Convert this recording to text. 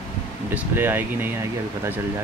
Display आएगी नहीं आएगी अभी पता चल जाएगा।